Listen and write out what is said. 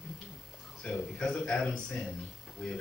So because of Adam's sin, we have